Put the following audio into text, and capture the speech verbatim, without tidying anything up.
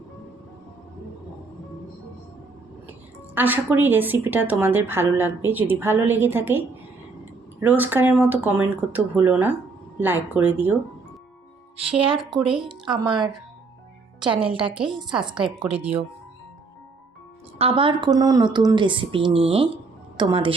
আশা করি রেসিপিটা তোমাদের ভালো লাগবে। যদি ভালো লেগে থাকে রোজকারের মতো কমেন্ট করতে ভুলো না, লাইক করে দিও, শেয়ার করে আমার চ্যানেলটাকে সাবস্ক্রাইব করে দিও। আবার কোনো নতুন রেসিপি নিয়ে তোমাদের।